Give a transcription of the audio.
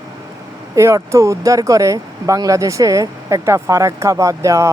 এই অর্থ উদ্ধার করে বাংলাদেশে একটা ফারাক্কা বাঁধ দেওয়া।